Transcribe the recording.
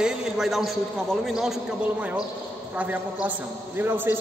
Ele vai dar um chute com a bola menor, um chute com a bola maior, para ver a pontuação. Lembra vocês.